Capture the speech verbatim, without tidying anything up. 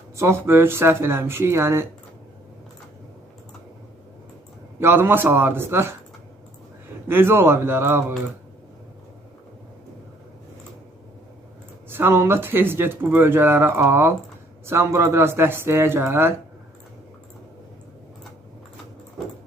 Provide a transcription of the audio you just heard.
Çox böyük səhv eləmişik. Yəni yadıma salardınız da. Necə ola bilər ha bu? Sən onda tez get bu bölgələrə al. Sən bura biraz dəstəyə gəl.